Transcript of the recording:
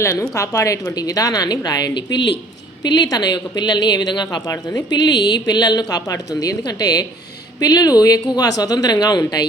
కాపాడేటువంటి విధానాన్ని వ్రాయండి. పిల్లి తన యొక్క పిల్లల్ని ఏ విధంగా కాపాడుతుంది? పిల్లి పిల్లలను కాపాడుతుంది. ఎందుకంటే పిల్లులు ఎక్కువగా స్వతంత్రంగా ఉంటాయి.